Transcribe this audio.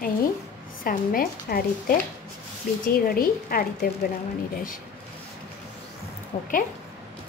અહીં સામે આ રીતે બીજી ઘડી આ રીતે બનાવવાની રહેશે. ઓકે.